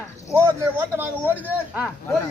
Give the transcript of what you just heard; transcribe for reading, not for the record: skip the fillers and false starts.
ஓட்டமாக ஓடினேன். ஓடி.